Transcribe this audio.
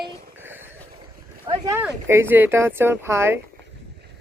এই যে এটা হচ্ছে আমার ভাই।